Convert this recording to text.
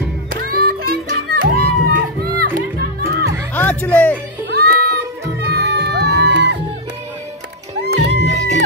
Achule.